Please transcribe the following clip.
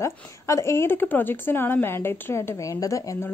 അത് ഏതൊക്കെ പ്രൊജക്ട്സിനാണ് മാൻഡേറ്ററി ആയിട്ട് വേണ്ടത് എന്നുള്ള.